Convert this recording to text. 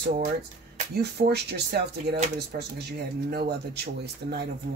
Swords. You forced yourself to get over this person because you had no other choice. The Knight of